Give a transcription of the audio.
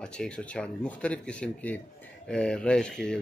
अच्छा, 140 मुख्तलिफ़ किस्म के रेट के।